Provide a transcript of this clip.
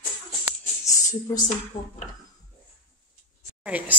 Super simple. Alright,